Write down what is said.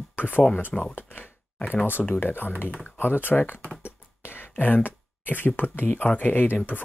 performance mode. I can also do that on the other track. And if you put the RK8 in